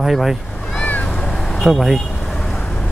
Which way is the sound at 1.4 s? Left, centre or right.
Centre.